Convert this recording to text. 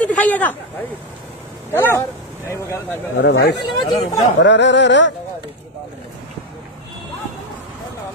दिखाइएगा। चलो। अरे भाई, अरे अरे अरे अरे।